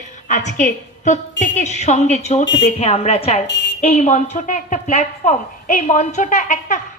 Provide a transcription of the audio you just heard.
আজকে প্রত্যেকের সঙ্গে জোট বেঁধে আমরা চাই। এই মঞ্চটা একটা প্ল্যাটফর্ম, এই মঞ্চটা একটা।